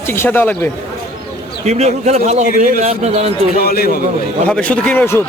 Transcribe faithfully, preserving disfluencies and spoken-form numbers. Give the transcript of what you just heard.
চিকিৎসা দেওয়া লাগবে? কৃমি ওষুধ খেলে ভালো হবে, এটা আপনি জানেন তো। হবে শুধু কৃমি ওষুধ।